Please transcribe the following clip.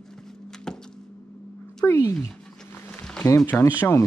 Free. Okay, I'm trying to show them.